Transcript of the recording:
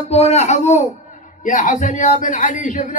لبونا حضور. يا حسن يا بن علي شفنا.